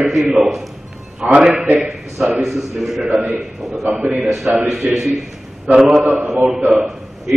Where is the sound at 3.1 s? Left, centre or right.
Centre.